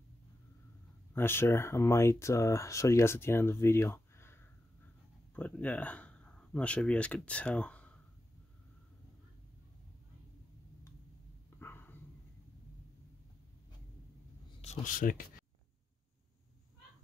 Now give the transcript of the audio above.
Not sure. I might show you guys at the end of the video. But yeah, I'm not sure if you guys could tell. So sick.